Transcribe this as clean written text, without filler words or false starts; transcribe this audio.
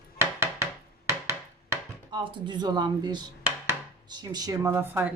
Altı düz olan bir şimşir malafayla.